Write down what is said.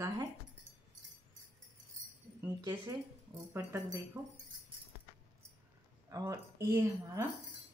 है, नीचे से ऊपर तक देखो। और ये हमारा।